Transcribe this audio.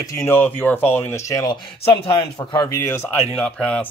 If you know, if you are following this channel, sometimes for car videos, I do not pronounce